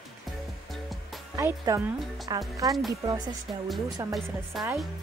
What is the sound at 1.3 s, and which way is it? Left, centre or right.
Speech, centre.